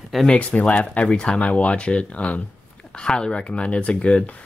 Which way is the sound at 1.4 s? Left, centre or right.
Left.